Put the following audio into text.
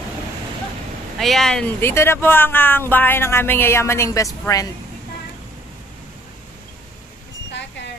Ayan, dito na po ang bahay ng aming yayamaning best friend.